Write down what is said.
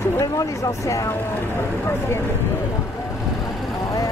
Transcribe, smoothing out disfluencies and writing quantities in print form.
C'est vraiment les anciens.